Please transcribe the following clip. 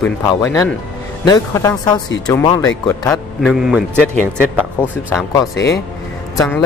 ပိုၼ်ၽၢဝ်ႇဝႆႉၼၼ်ႉ ၼႂ်းၶၢဝ်းတၢင်း 24 ၸူဝ်ႈမူင်း လႆႈၵူတ်ႇထတ်း 17,763 ၵေႃႉသေ ၸင်ႇလႆႈ